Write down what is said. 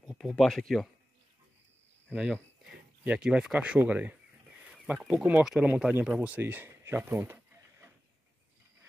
Por baixo aqui, ó. Aí, ó. E aqui vai ficar show, galera. Mas daqui a pouco eu mostro ela montadinha pra vocês, já pronta.